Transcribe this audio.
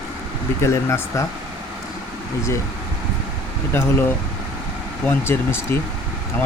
বিকেলের নাস্তা। এই যে এটা হলো পঞ্চের মিষ্টি। আমার।